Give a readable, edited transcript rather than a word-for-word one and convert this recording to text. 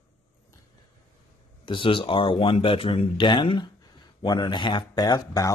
This is our one-bedroom den, 1.5 bath,